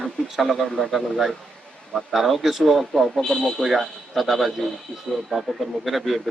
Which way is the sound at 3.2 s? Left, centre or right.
Centre.